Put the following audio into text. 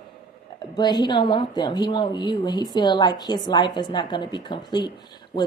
But he don't want them. He want you. And he feel like his life is not going to be complete.